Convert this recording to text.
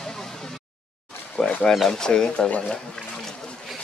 ក្បែរដើមឈើទៅបាន។